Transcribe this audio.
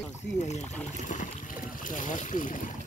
See here, yes. The hospital.